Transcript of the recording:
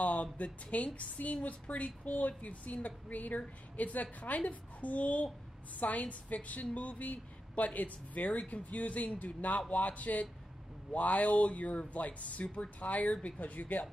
The tank scene was pretty cool if you've seen The Creator. It's a kind of cool science fiction movie, but it's very confusing. Do not watch it while you're like super tired because you get